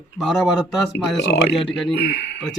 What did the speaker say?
12-12 तास माझ्यासोबत या ठिकाणी.